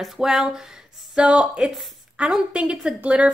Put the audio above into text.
As well. So I don't think it's a glitter.